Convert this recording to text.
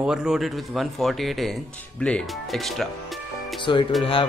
Overload it with 148 inch blade extra, so it will have